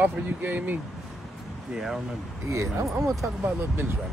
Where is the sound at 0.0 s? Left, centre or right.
Right.